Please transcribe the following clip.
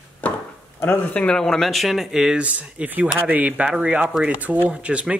Another thing that I want to mention is if you have a battery operated tool, just make